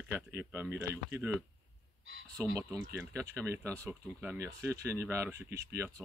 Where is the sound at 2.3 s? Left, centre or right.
Right.